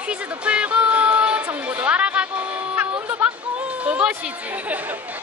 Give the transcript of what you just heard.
퀴즈도 풀고 정보도 알아가고 상품도 받고 그것이지.